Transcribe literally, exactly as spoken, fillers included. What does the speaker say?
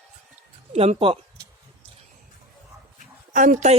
Yan po. Anti.